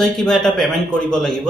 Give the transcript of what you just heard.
কিবা এটা পে'মেণ্ট কৰিব লাগিব।